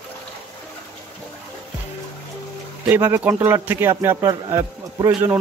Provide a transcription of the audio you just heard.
তো এইভাবে কন্ট্রোলার থেকে আপনি আপনার প্রয়োজন।